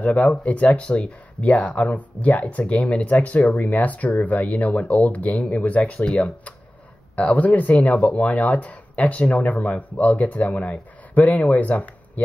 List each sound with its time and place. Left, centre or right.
0.0 s speech: left